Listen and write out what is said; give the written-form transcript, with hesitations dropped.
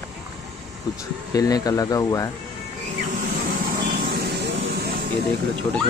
कुछ खेलने का लगा हुआ है। ये देख लो छोटे छोटे।